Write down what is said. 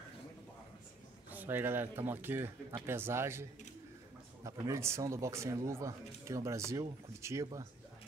Isso aí, galera, estamos aqui na pesagem, na primeira edição do Boxe Sem Luva, aqui no Brasil, Curitiba.